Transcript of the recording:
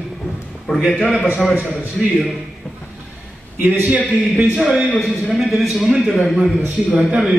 Porque hasta ahora pasaba desapercibido. Y decía que, y pensaba, digo sinceramente, en ese momento era más de las 5 de la tarde.